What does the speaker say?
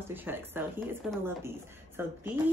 Trucks. So he is gonna love these. So these